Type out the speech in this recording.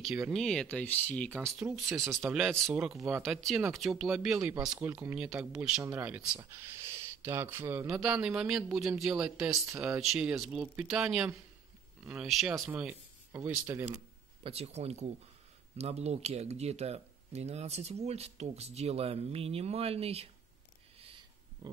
Вернее, этой всей конструкции составляет 40 Ватт. Оттенок тепло-белый, поскольку мне так больше нравится. Так, на данный момент будем делать тест через блок питания. Сейчас мы выставим потихоньку на блоке где-то 12 вольт. Ток сделаем минимальный.